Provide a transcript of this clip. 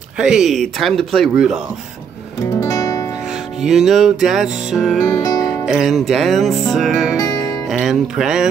Hey, time to play Rudolph. You know Dasher and Dancer and Prancer.